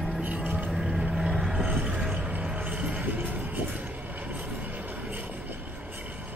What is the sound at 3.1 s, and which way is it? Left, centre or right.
Music, right.